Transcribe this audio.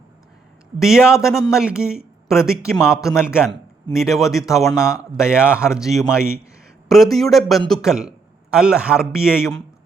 ദിയാധനം നൽകി പ്രതിക്ക് മാപ്പ് നൽകാൻ നിരവധി തവണ ദയാഹർജിയുമായി പ്രതിയുടെ ബന്ധുക്കൾ അൽ ഹർബിയെയും